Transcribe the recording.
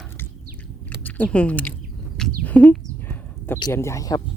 อื้อหือ ตะเพียนใหญ่ครับ